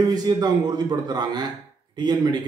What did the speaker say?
விஷயத்தை அவங்க உறுதிப்படுத்துகிறாங்க. TN medical.